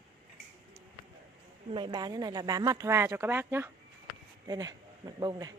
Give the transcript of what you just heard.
Hôm nay bán như này là bán mặt hoa cho các bác nhá. Đây này, mặt bông này.